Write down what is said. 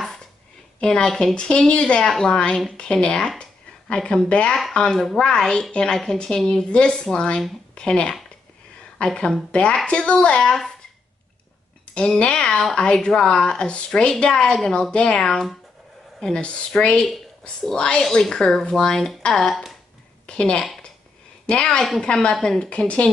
And I continue that line, connect. I come back on the right and I continue this line, connect. I come back to the left, and now I draw a straight diagonal down and a straight, slightly curved line up, connect. Now I can come up and continue.